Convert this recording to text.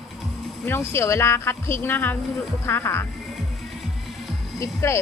ไม่ต้องเสียเวลาคัดทิ้งนะคะลูกค้าค่ะ กิ๊บเกร